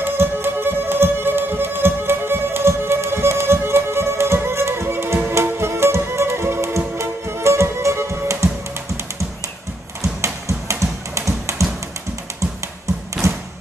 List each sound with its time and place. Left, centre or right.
0.0 s music: right
10.0 s tap: right
13.2 s thump: right